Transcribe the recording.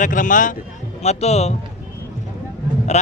ಕಾರ್ಯಕ್ರಮ ಮತ್ತು.